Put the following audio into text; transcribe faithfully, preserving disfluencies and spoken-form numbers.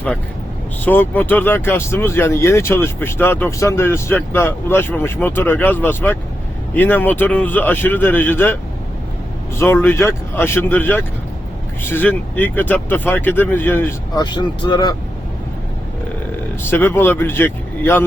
Bak, soğuk motordan kastımız yani yeni çalışmış, daha doksan derece sıcaklığa ulaşmamış motora gaz basmak yine motorunuzu aşırı derecede zorlayacak, aşındıracak. Sizin ilk etapta fark edemeyeceğiniz aşıntılara e, sebep olabilecek yan.